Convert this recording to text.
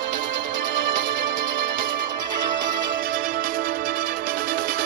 (no speech)